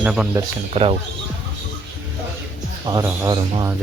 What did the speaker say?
પણ દર્શન કરાવું. હર હર મહાદેવ.